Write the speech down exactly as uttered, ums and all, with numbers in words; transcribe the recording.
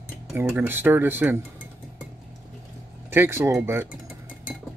And we're gonna stir this in. Takes a little bit.